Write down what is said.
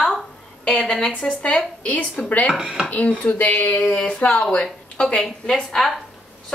Now the next step is to bread into the flour. Okay, let's add.